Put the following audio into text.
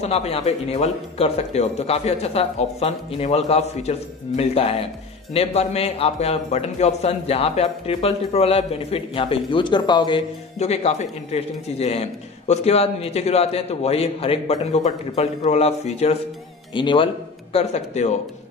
आप यहाँ पे इनेबल कर सकते हो। तो काफ़ी अच्छा सा ऑप्शन इनेबल का फीचर्स मिलता है। नेव बार में आप यहाँ बटन के ऑप्शन जहाँ पे आप ट्रिपल ट्रिपल वाला बेनिफिट यहाँ पे यूज कर पाओगे, जो कि काफ़ी इंटरेस्टिंग चीज़ें हैं। उसके बाद नीचे की ओर आते हैं तो वही हर एक बटन के ऊपर ट्रिपल ट्रिपल वाला फीचर्स इनेबल कर सकते हो।